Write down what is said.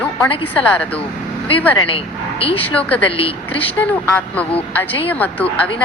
ಒಣಗಿಸಲಾರದು. ವಿವರಣೆ: ಈ ಶ್ಲೋಕದಲ್ಲಿ ಕೃಷ್ಣನು ಆತ್ಮವು ಅಜೇಯ ಮತ್ತು.